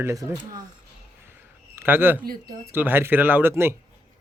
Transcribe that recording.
पडले असेल ना? का ग, तुला बाहेर फिरायला आवडत नाही?